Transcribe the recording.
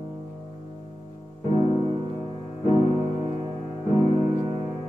(no speech)